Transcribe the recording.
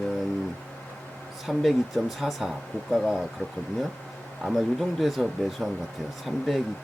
302.44 고가가 그렇거든요. 아마 요 정도에서 매수한 것 같아요. 302.